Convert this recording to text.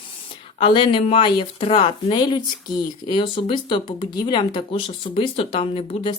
Але немає втрат не людських, і особисто по будівлям також особисто там не буде.